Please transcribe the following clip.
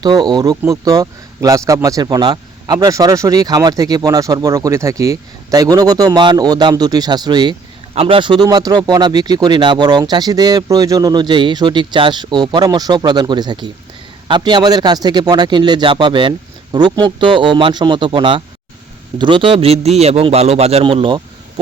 ও রোগমুক্ত glass cup মাছের পোনা। আমরা সরাসরি খামার থেকে পোনা সরবরাহ করে থাকি, তাই গুণগত মান ও দাম দুটি সাশ্রয়ী। আমরা শুধুমাত্র পোনা বিক্রি করি না, বরং চাষিদের প্রয়োজন অনুযায়ী সঠিক চাষ ও পরামর্শ প্রদান করে থাকি। আপনি আমাদের কাছ থেকে পোনা কিনলে যা পাবেন: রোগমুক্ত ও মানসম্মত পোনা, দ্রুত বৃদ্ধি এবং ভালো বাজার মূল্য।